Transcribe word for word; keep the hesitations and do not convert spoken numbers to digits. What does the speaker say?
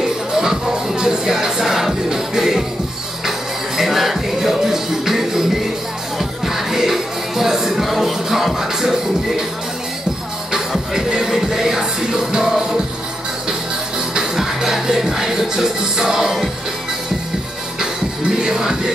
My uncle just got time in the bed, and I can't help his predicament. I hit busting on to call my temperament. And every day I see a problem, I got that anger just to solve it. Me and my niggas.